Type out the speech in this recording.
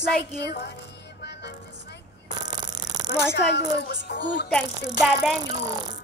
Like you. My childhood was cool thanks to Dad and you.